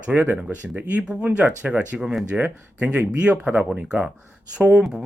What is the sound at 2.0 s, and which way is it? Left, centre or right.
Speech, centre.